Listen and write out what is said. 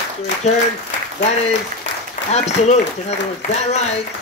To return, that is absolute. In other words, that right.